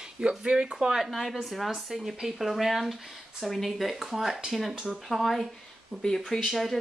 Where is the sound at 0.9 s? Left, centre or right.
Centre.